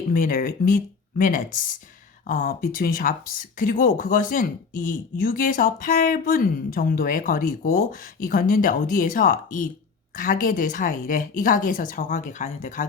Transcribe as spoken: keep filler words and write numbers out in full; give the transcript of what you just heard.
Meter, minutes 어, between shops. 그리고 그것은 이 육에서 팔 분 정도의 거리고 이 걷는데 어디에서 이 가게들 사이래. 이 가게에서 저 가게 가는데.